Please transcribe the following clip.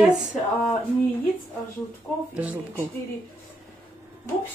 Не яиц, а желтков. Желтков. 4. В общем,